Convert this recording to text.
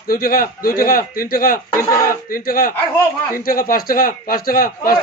2 টাকা, 2 টাকা, 3 টাকা, 3 টাকা, 3 টাকা, 3 টাকা, 5 টাকা, 5 টাকা, 5।